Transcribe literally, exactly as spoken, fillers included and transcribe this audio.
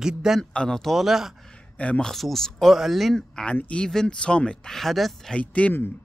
جدا. أنا طالع آه، مخصوص اعلن عن event summit، حدث هيتم.